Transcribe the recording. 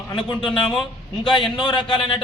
అనుకుంటున్నాము. ఇంకా ఎన్నో రకాలైన.